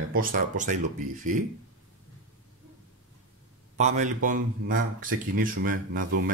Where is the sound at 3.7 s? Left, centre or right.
Right.